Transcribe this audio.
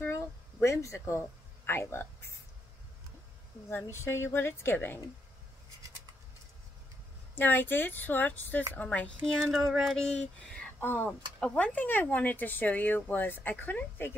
Whimsical Eyelooks. Let me show you what it's giving. Now, I did swatch this on my hand already. One thing I wanted to show you was I couldn't figure